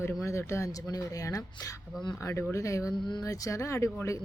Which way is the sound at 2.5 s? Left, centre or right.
Left.